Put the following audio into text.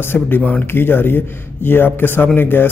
सिर्फ डिमांड की जा रही है। ये आपके सामने गैस।